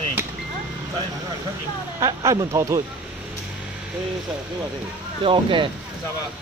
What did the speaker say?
爱问头腿。这 OK。